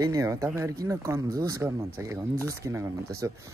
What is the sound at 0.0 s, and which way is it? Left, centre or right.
Speech, centre.